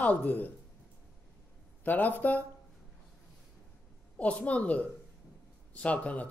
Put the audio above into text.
Aldığı tarafta Osmanlı saltanatı.